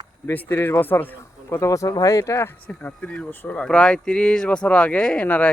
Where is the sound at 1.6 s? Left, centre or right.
Left.